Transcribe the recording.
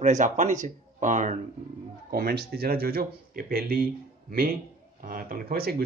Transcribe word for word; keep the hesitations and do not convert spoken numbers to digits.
Surprise આપવાની છે, પણ કોમેન્ટ્સથી જરા જોજો કે પહેલી મે, તમને ખબર છે.